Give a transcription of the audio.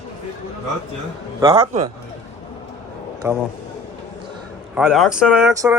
Rahat ya. Rahat mı? Tamam. Hadi Aksaray, Aksaray.